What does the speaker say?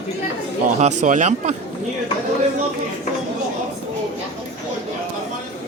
О, газова лямпа.